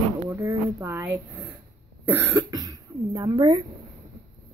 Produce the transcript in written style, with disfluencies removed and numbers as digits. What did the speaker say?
In order by number.